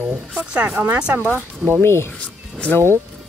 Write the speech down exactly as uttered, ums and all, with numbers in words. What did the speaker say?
พวกสากเอามาซ้ำบ่ บ่มีหลง